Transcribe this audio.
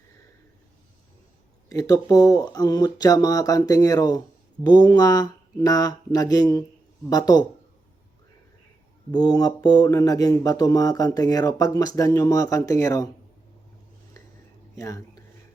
Ito po ang mutya, mga kaantingero, bunga na naging bato. Bunga po na naging bato, mga kantingero. Pagmasdan nyo, mga kantingero. Yan.